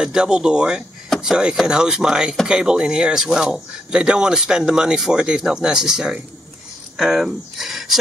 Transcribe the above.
A double door, so I can host my cable in here as well. But I don't want to spend the money for it if not necessary. So.